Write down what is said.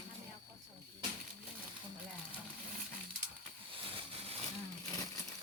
ถ้าไม่เอาก็ส่งคืน